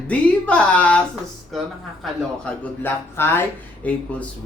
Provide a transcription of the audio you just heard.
Diba? Sus ko, nakakaloka. Good luck kay April's.